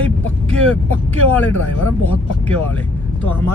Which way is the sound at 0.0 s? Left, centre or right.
Centre.